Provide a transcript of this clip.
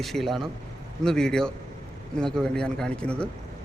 ാണ് ഇന്ന് വീഡിയോ നിങ്ങൾക്ക് വേണ്ടി ഞാൻ കാണിക്കുന്നത്.